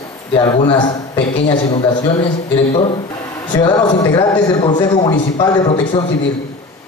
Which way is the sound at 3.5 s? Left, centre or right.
Centre.